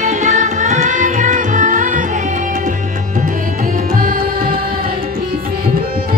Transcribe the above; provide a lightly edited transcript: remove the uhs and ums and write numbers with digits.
लहा रहा है खिदमत की सिमत।